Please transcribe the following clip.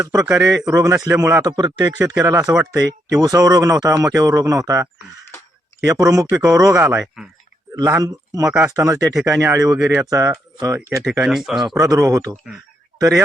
त्याच प्रकारे रोग नसल्यामुळे आता प्रत्येक शेतकऱ्याला असं वाटतंय की ऊसावर रोग नव्हता, मक्यावर रोग नव्हता, या प्रमुख पिकावर रोग आलाय. लहान मका असतानाच त्या ठिकाणी आळी वगैरे याचा या ठिकाणी जास्त असतो. प्रादुर्भाव होतो. तर या.